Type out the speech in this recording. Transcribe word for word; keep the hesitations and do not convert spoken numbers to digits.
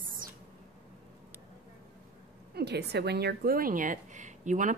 Okay, so when you're gluing it, you wanna